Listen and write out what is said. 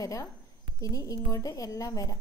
വരാം. ഇനി ഇങ്ങോട്ട് എല്ലാം വരാം.